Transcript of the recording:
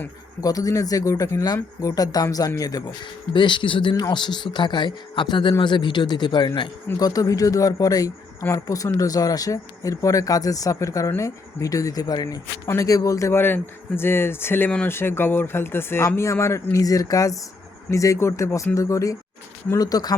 গতদিনের যে গরুটা কিনলাম, গরুটার দাম জানিয়ে দেব। বেশ কিছুদিন অসুস্থ থাকায় আপনাদের মাঝে ভিডিও দিতে পারি নাই। গত ভিডিও দেওয়ার পরেই আমার প্রচণ্ড জ্বর আসে, এরপরে কাজের চাপের কারণে ভিডিও দিতে পারিনি। অনেকেই বলতে পারেন যে ছেলে মানুষে গোবর ফেলতেছে। আমি আমার নিজের কাজ নিজেই করতে পছন্দ করি। মূলত।